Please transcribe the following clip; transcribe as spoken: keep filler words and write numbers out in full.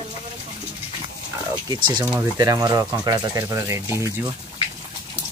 ଆଉ କିଛି ସମୟ ଭିତରେ ଆମର କଙ୍କଡ଼ା ତରକାରୀ ପୁରା ରେଡ଼ି ହେଇଯିବ।